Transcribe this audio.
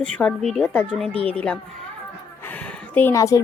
Short video, তার জন্য দিয়ে দিলাম। তো এই নাচের।